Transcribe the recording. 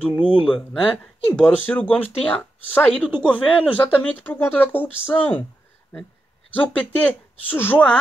Do Lula, né? Embora o Ciro Gomes tenha saído do governo exatamente por conta da corrupção, né? O PT sujou a